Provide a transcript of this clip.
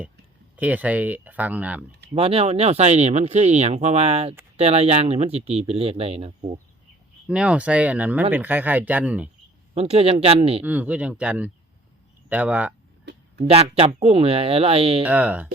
เทใส่ฝั่งน้ำ บ่ แนวใส่นี่มันคืออีหยัง เพราะว่าแต่ละอย่างนี่มันสิตีเป็นเลขได้นะปู่ แนวใส่อันนั้นมันเป็นคล้ายๆ จั่นนี่ มันคือจั่งจั่นนี่ คือจั่งจั่น แต่ว่า ดักจับกุ้งเนี่ย ไอ้ เออ